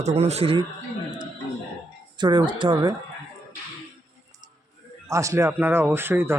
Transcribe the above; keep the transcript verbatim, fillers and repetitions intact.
কতগুলো সিঁড়ি চড়ে উঠতে হবে। আসলে আপনারা অবশ্যই।